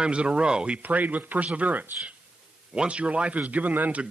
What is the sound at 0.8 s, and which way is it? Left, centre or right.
Speech, right.